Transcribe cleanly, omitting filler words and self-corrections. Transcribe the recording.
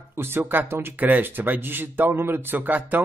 o seu cartão de crédito. Você vai digitar o número do seu cartão.